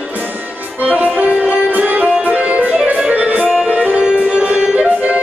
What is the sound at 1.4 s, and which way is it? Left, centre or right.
Music, right.